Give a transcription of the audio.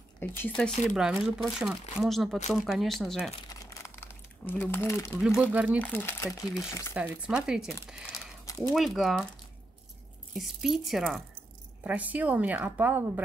Чистого серебра. Между прочим, можно потом, конечно же, в любой гарнитур такие вещи вставить. Смотрите, Ольга из Питера просила у меня опаловый.